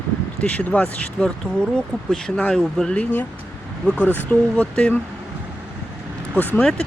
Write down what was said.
2024 року починаю в Берліні використовувати косметику.